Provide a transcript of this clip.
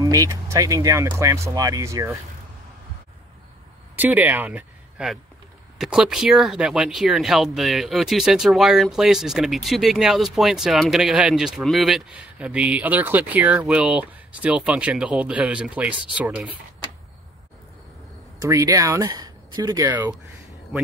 Make tightening down the clamps a lot easier. Two down. The clip here that went here and held the O2 sensor wire in place is going to be too big now at this point, so I'm going to go ahead and just remove it. The other clip here will still function to hold the hose in place, sort of. Three down, two to go. When